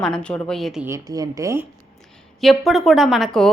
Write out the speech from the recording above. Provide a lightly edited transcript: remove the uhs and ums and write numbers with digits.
మనం చూడబోయేది ఏంటి అంటే, ఎప్పుడు కూడా మనకు